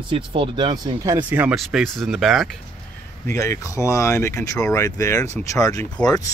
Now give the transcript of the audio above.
Seats folded down so you can kind of see how much space is in the back. You got your climate control right there and some charging ports.